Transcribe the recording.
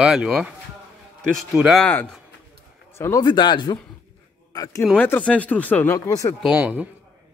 Olha, ó. Texturado. Isso é uma novidade, viu? Aqui não entra sem instrução não, que você toma, viu?